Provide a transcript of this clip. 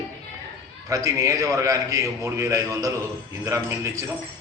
ప్రతి నియోజకవర్గానికి 3,500 ఇందిరమ్మ ఇల్లు ఇచ్చినాం.